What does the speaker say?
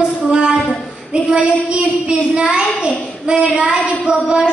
Складу. Від малюків пізнайки ми раді побажати.